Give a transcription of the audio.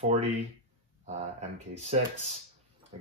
40 MK6.